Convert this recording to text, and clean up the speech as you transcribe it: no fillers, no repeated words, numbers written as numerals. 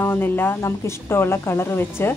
നമുക്കിഷ്ടമുള്ള കളർ വെച്ച്.